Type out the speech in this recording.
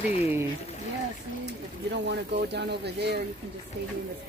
Yeah, see, if you don't want to go down over there, you can just stay here in this.